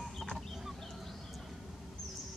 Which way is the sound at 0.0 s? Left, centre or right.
Centre.